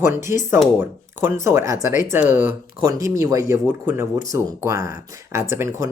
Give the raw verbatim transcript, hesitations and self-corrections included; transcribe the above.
คนที่โสด คนโสดอาจจะได้เจอคนที่มีวัยวุฒิคุณวุฒิสูงกว่า อาจจะเป็นคน